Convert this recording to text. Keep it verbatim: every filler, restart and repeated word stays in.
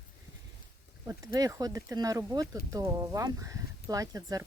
От ви ходите на роботу, то вам платять зарплату.